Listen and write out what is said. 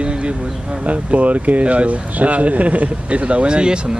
Porque yo. Esa está buena. Sí, eso no.